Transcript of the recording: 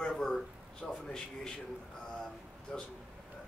However, self-initiation doesn't